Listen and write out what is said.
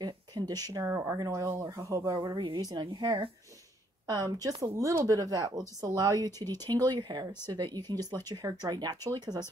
conditioner or argan oil or jojoba or whatever you're using on your hair. Just a little bit of that will just allow you to detangle your hair so that you can just let your hair dry naturally, because that's